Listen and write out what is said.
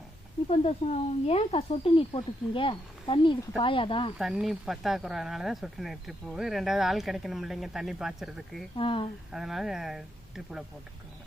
இப்போ இந்த ஏன்க்கா சொட்டு நீர் போட்டிருக்கீங்க? தண்ணி இதுக்கு பாயாதான்? தண்ணி பத்தாக்குறதுனால தான் சொட்டு நீர் ட்ரிப்பு. ரெண்டாவது ஆள் கிடைக்கணும் இல்லைங்க தண்ணி பாய்ச்சறதுக்கு. அதனால் ட்ரிப்பில் போட்டிருக்கோங்க.